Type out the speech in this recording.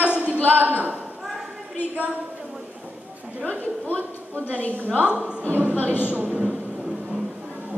Ostati gladna. Baš me briga. Drugi put udari grom i upali šuma.